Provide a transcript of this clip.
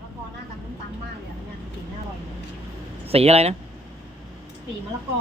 มะละกอน่าตำส้มตำมากเลยอะเนี่ยสีน่าอร่อยเลย สีอะไรนะ สีมะละกอ